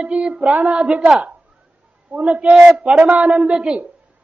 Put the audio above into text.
की प्राणाधिका, उनके परमानंद की।